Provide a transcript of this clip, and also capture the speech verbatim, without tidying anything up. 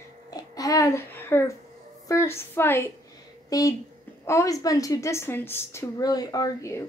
Had her first fight, they'd always been too distant to really argue.